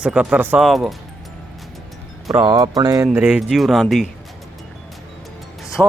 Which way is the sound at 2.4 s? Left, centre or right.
Right.